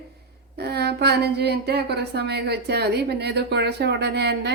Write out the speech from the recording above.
15 minute കുറച്ച് സമയമൊക്കെ വെച്ചാൽ മതി. പിന്നെ ഇത് കുഴച്ച ഉടനെ തന്നെ.